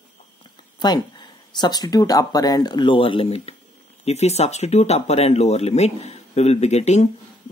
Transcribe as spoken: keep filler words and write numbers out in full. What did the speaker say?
Fine. Substitute upper and lower limit. If we substitute upper and lower limit, we will be getting